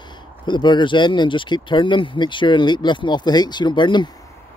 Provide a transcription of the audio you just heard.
Put the burgers in and just keep turning them. Make sure and lifting off the heat so you don't burn them.